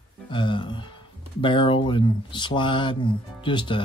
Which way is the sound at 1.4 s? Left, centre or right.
Centre.